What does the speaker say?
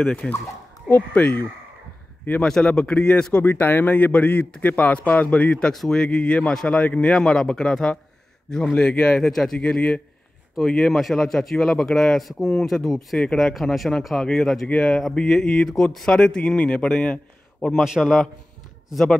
देखें जी, ओ पेयू, ये माशाल्लाह बकरी है, इसको भी टाइम है, ये बड़ी ईद के पास पास बड़ी ईद तक सोएगी। ये माशाल्लाह एक नया हमारा बकरा था जो हम लेके आए थे चाची के लिए। तो ये माशाल्लाह चाची वाला बकरा है, सुकून से धूप सेक रहा है, खाना शाना खा के रज गया है। अभी ये ईद को 3.5 महीने पड़े हैं और माशाल्लाह ज़बरदस्त।